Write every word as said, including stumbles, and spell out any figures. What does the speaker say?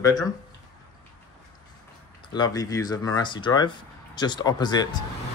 Bedroom. Lovely views of Marassi Drive, just opposite.